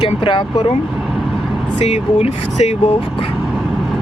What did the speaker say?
Прапором. Цей wolf, цей вовк.